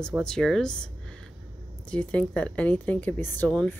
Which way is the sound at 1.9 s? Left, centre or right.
Centre.